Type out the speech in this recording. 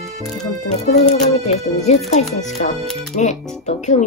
ほんとね、この動画見てる人、呪術廻戦しかね、ちょっと興味